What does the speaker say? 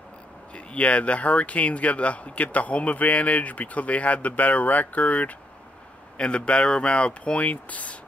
Yeah, the Hurricanes get the home advantage because they had the better record and the better amount of points.